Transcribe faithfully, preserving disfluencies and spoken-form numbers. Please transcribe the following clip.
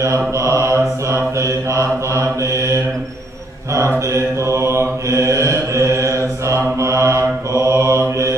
ปัสสติอัตเน ทติโตเกเอสมาโควิ